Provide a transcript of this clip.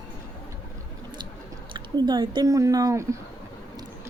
ఇదైతే మొన్న.